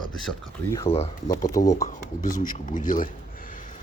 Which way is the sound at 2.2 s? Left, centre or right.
Left.